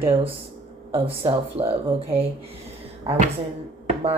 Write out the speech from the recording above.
Dose of self-love, okay? I was in my